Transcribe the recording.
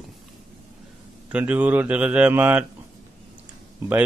24-ও দেখা যায় আমার।